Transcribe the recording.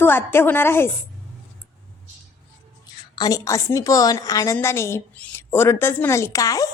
तू आत्या होणार आहेस. आणि अस्मी पण आनंदाने ओरडतच म्हणाली, काय?